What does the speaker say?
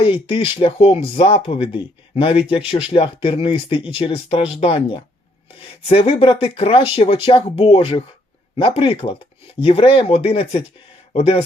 Йти шляхом заповідей, навіть якщо шлях тернистий і через страждання. Це вибрати краще в очах Божих. Наприклад, Євреям 11, 11.